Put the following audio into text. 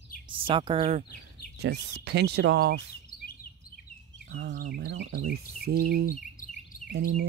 Sucker, just pinch it off. I don't really see any more.